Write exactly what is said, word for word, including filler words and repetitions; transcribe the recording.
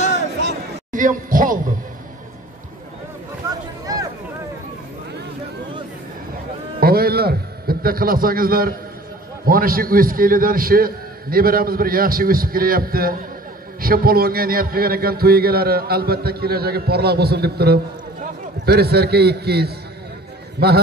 Ham qoldi. Og'aylar, bitta qilasangizlar, mana shu o'skelidan shu nevaramiz bir yaxshi o'sib kelyapti. Shu polvonga niyat qilgan ekan to'y egalari, albatta kelajagi porloq bo'lsin deb turib, bir sarka ikki yuz.